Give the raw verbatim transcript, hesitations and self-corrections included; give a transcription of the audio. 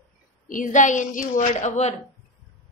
Is the I N G word a verb?